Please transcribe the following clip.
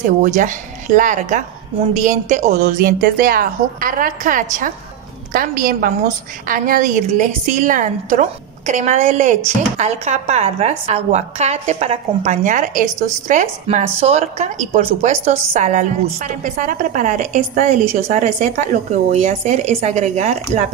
Cebolla larga, un diente o dos dientes de ajo, arracacha. También vamos a añadirle cilantro, crema de leche, alcaparras, aguacate para acompañar estos tres, mazorca y por supuesto sal al gusto. Para empezar a preparar esta deliciosa receta, lo que voy a hacer es agregar la